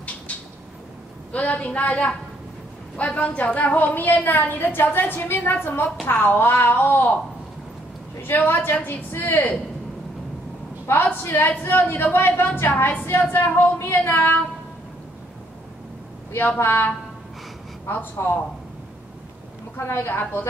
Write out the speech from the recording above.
左脚顶他一下，外方脚在后面呢，你的脚在前面，他怎么跑啊？哦，雪雪，我要讲几次？跑起来之后，你的外方脚还是要在后面啊！不要趴，好丑！我们看到一个阿伯在。